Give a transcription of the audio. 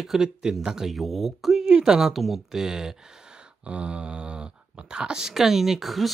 くれってなんかよく言えたなと思って、まあ、確かにね、苦し